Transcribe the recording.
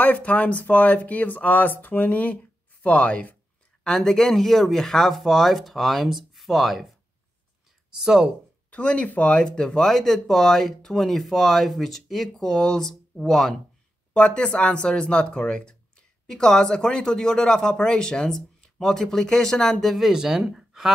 5 times 5 gives us 25. And again here we have 5 times 5. So 25 divided by 25, which equals 1. But this answer is not correct, because according to the order of operations, multiplication and division